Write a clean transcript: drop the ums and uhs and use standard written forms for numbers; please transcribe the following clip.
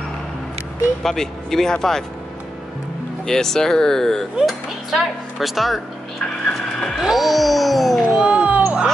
Bobby, give me a high five. Yes, sir. Start. First start. Oh! Whoa.